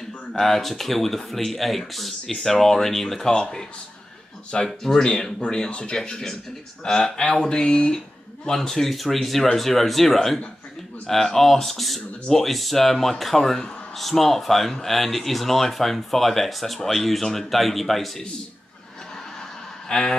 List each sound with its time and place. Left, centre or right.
0.3 s speech: centre
4.5 s speech: centre
8.5 s speech: centre
19.9 s speech: centre